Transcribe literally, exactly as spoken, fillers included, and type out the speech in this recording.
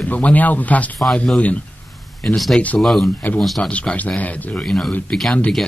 But when the album passed five million in the States alone, everyone started to scratch their heads. You know, it began to get.